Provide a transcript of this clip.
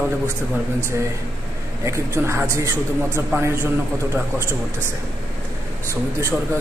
তাহলে বুঝতে পারবেন যে এক একজন হাজি শুধুমাত্র পানির জন্য কতটা কষ্ট করতেছে। সৌদি সরকার।